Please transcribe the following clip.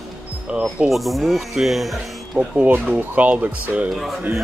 По поводу муфты, по поводу халдекса и